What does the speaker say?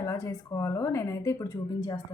ఎలా చేసుకోవాలో నేనైతే ఇప్పుడు చూపించేస్తాను.